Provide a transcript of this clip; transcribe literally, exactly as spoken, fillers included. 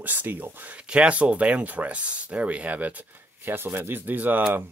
Steel. Castle Vantress. There we have it. Castle Van. These these uh.